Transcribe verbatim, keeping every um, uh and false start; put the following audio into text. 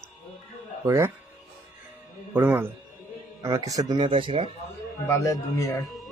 করে পরিমল, আমরা কিসের দুনিয়াতে আছি রে? বালের দুনিয়ার।